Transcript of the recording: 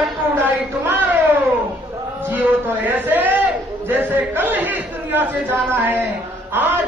To die tomorrow. जियो तो ऐसे जैसे कल ही इस दुनिया से जाना है। आज।